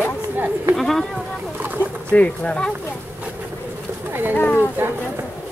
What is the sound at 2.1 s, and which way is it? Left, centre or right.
Speech, left.